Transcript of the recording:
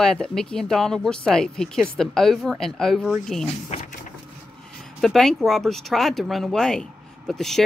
Glad that Mickey and Donald were safe, he kissed them over and over again. The bank robbers tried to run away, but the